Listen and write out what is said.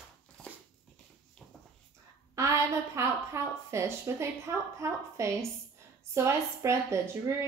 I'm a pout pout fish with a pout pout face, so I spread the dreary.